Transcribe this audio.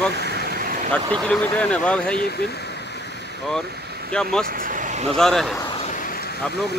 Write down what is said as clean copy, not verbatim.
30 kilometre and above है ये bill और क्या मस्त नज़ारा है। आप लोग।